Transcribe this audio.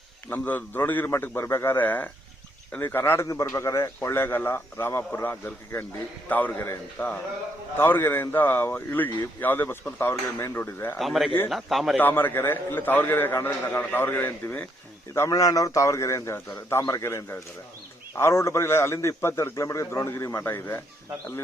ನಮ್ದು ದ್ರೋಣಗಿರಿ ಮಠಕ್ಕೆ ಬರ್ಬೇಕಾದ್ರೆ, ಅಲ್ಲಿ ಕರ್ನಾಟಕದಿಂದ ಬರ್ಬೇಕಾದ್ರೆ ಕೊಳ್ಳೇಗಾಲ, ರಾಮಾಪುರ, ಗರ್ಕಿಕಂಡಿ, ತಾವರೆಗೆರೆ ಅಂತ, ತಾವರೆಗೆರೆಯಿಂದ ಇಳಿಗಿ ಯಾವುದೇ ಬಸ್ ಬಂದು ತಾವರೆಗೆರೆ ಮೇನ್ ರೋಡ್ ಇದೆ. ತಾಮರಕೆರೆನಾ? ತಾಮರಕೆರೆ. ತಾಮರಕೆರೆ ಇಲ್ಲ ತಾವರೆಗೆರೆ, ಕನ್ನಡದಿಂದ ತಾವರೆಗೆರೆ ಅಂತೀವಿ. ಈ ತಮಿಳುನಾಡಿನವರು ತಾವರೆಗೆರೆ ಅಂತ ಹೇಳ್ತಾರೆ, ತಾಮರಕೆರೆ ಅಂತ ಹೇಳ್ತಾರೆ. ಆ ರೋಡ್ ಬರೀ ಅಲ್ಲಿಂದ 22 ಕಿಲೋಮೀಟರ್ ದ್ರೋಣಗಿರಿ ಮಠ ಇದೆ ಅಲ್ಲಿ.